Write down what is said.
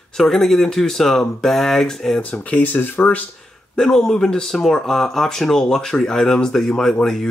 So we're going to get into some bags and some cases first. Then we'll move into some more optional luxury items that you might want to